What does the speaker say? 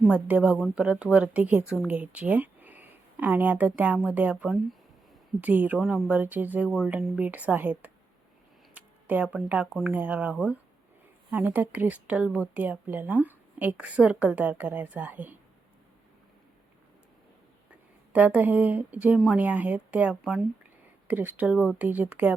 मध्यभागून परत वरती खेचून घ्यायची आहे. आणि आता त्यामध्ये आपण 0 नंबरचे जे गोल्डन बीड्स आहेत ते आपण टाकून घेणार आहोत आणि त्या क्रिस्टलभोवती आपल्याला एक सर्कल तयार करायचं आहे. तर आता हे जे मणी आहेत ते आपण क्रिस्टलभोवती जितके